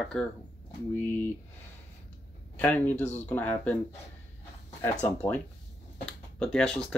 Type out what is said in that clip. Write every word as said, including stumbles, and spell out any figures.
We kind of knew this was going to happen at some point, but the Astros.